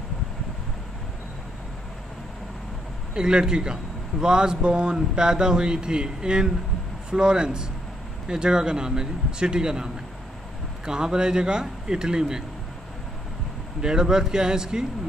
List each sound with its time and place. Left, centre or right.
3.2 s a man's voice: right
10.9 s a man's voice: centre
13.7 s a man's voice: centre